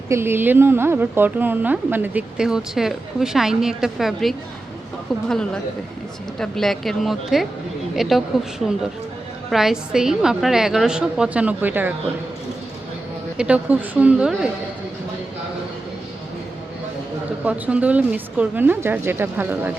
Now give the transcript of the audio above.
লিলেনও না, আবার কটনও না, মানে দেখতে হচ্ছে খুবই শাইনি একটা ফ্যাব্রিক, খুব ভালো লাগবে। এই যে এটা ব্ল্যাকের মধ্যে, এটাও খুব সুন্দর। প্রাইস সেম আপনার 1195 টাকা করে। এটাও খুব সুন্দর। তো পছন্দ হলে মিস করবেন না, যার যেটা ভালো লাগে।